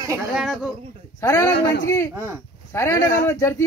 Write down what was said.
సరే అనకు. సరే అనకు మంచికి. సరే అంటే కలవ జర్తి.